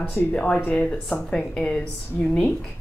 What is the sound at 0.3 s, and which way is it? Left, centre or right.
A woman's voice, centre.